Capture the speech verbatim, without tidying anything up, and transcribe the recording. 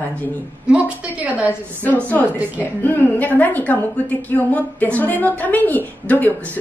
じに。目的が大事ですね。そうそうですね。うん、なんか何か目的を持って、それのために努力する。